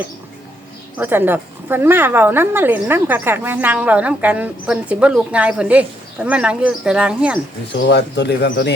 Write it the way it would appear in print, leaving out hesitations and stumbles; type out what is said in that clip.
ว่าซั่นดอกเพิ่นมาเว้านำมาเล่นนำคักๆแม่นั่งเว้านำกันเพิ่นสิบ่ลุกง่ายเพิ่นเด้เพิ่นมานั่งอยู่ตารางเฮียน สิโซว่าตัวเลขนั้นตัวนี้